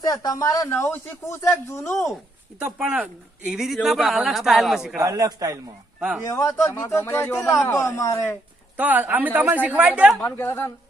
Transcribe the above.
છે, તમારે નવું શીખવું છે કે જૂનું? ઈ તો પણ એવી રીતના પણ અલગ સ્ટાઇલમાં શીખડાવો. અલગ સ્ટાઇલમાં. હા. એવા તો ગીતો ચોથી લાવવો અમારે. તો અમે તમને શીખવાડી દે. રમવાનું કહેતા હતા ને.